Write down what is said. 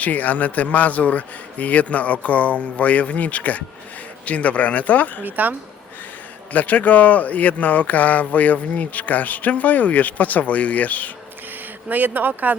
Anetę Mazur i jednooką wojowniczkę. Dzień dobry, Aneto. Witam. Dlaczego jednooka wojowniczka? Z czym wojujesz? Po co wojujesz? No jednooka.